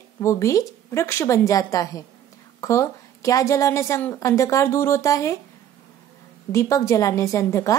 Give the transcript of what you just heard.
वो बीज वृक्ष बन जाता है। ख, क्या जलाने से अंधकार दूर होता है? दीपक जलाने से अंधकार।